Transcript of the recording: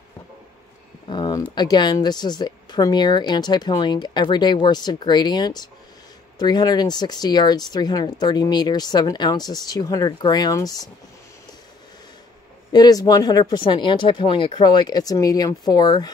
Again, this is the Premier Antipilling Everyday Worsted Gradient. 360 yards, 330 meters, 7 ounces, 200 grams. It is 100% anti-pilling acrylic. It's a medium 4.